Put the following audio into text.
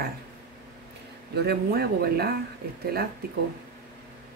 Yo remuevo, ¿verdad?, este elástico.